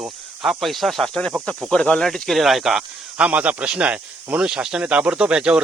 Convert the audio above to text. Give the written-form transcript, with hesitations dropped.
हा पैसा शासनाने फक्त फुकट घालण्यासाठीच केलेला आहे का, हा माझा प्रश्न आहे. म्हणून शासनाने ताबडतोब ह्याच्यावर.